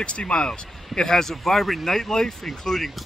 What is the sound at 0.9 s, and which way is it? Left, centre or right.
Speech, centre.